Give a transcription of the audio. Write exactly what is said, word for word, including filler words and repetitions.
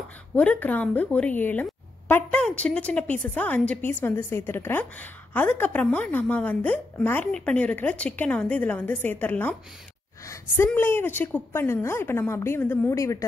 ஒரு கிராம்பு, ஒரு ஏலம், பட்டை சின்ன சின்ன பீசஸாக அஞ்சு பீஸ் வந்து சேர்த்துருக்குறேன். அதுக்கப்புறமா நம்ம வந்து மேரினேட் பண்ணியிருக்கிற சிக்கனை வந்து இதில் வந்து சேர்த்துடலாம். சிம்லேயே வச்சு குக் பண்ணுங்கள். இப்போ நம்ம அப்படியே வந்து மூடி விட்டு.